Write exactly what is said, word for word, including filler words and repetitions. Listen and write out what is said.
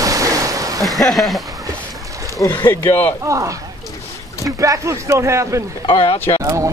Oh my god. Oh, dude, backflips don't happen. Alright, I'll try.